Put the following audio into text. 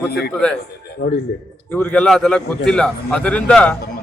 ಗೊತ್ತಿರ್ತದೆ, ಇವರಿಗೆಲ್ಲ ಅದೆಲ್ಲ ಗೊತ್ತಿಲ್ಲ. ಅದರಿಂದ.